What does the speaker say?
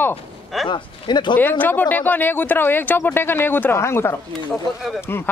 हाँ, इन्हें ठोक। एक चौपो टेको ने एक उतराओ, एक चौपो टेको ने एक उतराओ। हाँ, उतारो।